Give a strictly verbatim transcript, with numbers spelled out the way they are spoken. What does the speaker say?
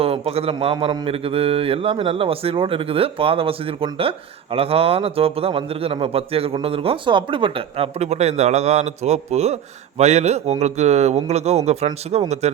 பக்கத்தில் மாமரம் இருக்குது, எல்லாமே நல்ல வசதிகளோடு இருக்குது. பாத வசதிகள் கொண்ட அழகான தோப்பு தான் வந்திருக்கு. நம்ம பத்து ஏக்கர் கொண்டு வந்திருக்கோம். ஸோ அப்படிப்பட்ட அப்படிப்பட்ட இந்த அழகான தோப்பு வயல் உங்களுக்கு உங்களுக்கோ உங்கள் ஃப்ரெண்ட்ஸுக்கோ உங்கள் தெரிஞ்ச.